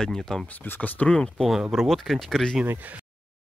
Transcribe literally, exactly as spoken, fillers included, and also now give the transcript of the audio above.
Одни там с пескоструем, с полной обработкой антикоррозийной.